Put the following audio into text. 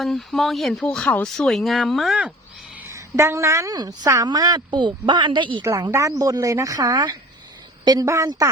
มองเห็นภูเขาสวยงามมาก ดังนั้นสามารถปลูกบ้านได้อีกหลังด้านบนเลยนะคะ เป็นบ้านตาก